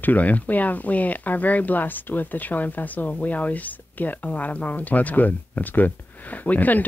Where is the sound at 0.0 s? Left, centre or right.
Left.